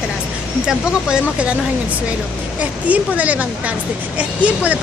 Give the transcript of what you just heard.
Atrás. Tampoco podemos quedarnos en el suelo. Es tiempo de levantarse, es tiempo de